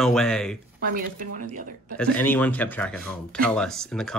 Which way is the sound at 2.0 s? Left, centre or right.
Centre.